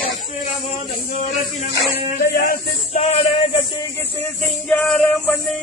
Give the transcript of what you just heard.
ரத்தினமோ தங்கோரத்தினமே. சித்தாட கட்டிக்கிட்டு சிங்காரம் பண்ணி.